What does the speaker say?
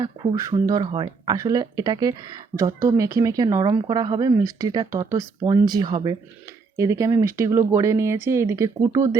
খুব সুন্দর হয়। আসলে এটাকে যত মেখে মেখে নরম করা হবে, মিষ্টিটা তত স্পঞ্জি হবে। এদিকে আমি মিষ্টিগুলো গড়ে নিয়েছি, এদিকে কুটু।